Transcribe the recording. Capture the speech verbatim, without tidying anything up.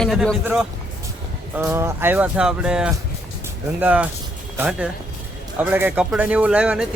મિત્રો, અ, આવ્યા હતા આપણે ગંગા ઘાટે. આપણે કઈ કપડાં ને એવું લાવ્યા નથી.